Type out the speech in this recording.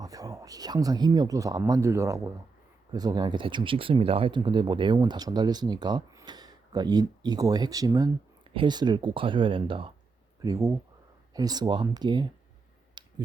항상 힘이 없어서 안 만들더라고요. 그래서 그냥 이렇게 대충 찍습니다. 하여튼 근데 뭐 내용은 다 전달했으니까. 그러니까 이거의 핵심은 헬스를 꼭 하셔야 된다. 그리고 헬스와 함께.